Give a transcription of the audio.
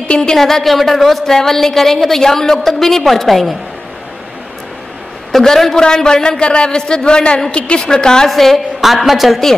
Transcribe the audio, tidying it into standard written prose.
3-3 हजार किलोमीटर रोज ट्रैवल नहीं करेंगे तो यमलोक तक भी नहीं पहुंच पाएंगे। तो गरुड़ पुराण वर्णन कर रहा है, विस्तृत वर्णन कि किस प्रकार से आत्मा चलती है।